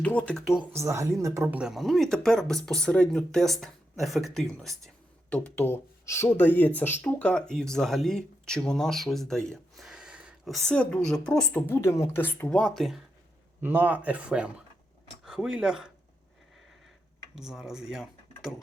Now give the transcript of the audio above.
Дротик, то взагалі не проблема. Ну і тепер безпосередньо тест ефективності. Тобто, що дає ця штука і взагалі, чи вона щось дає. Все дуже просто, будемо тестувати на FM хвилях. Зараз я трошки.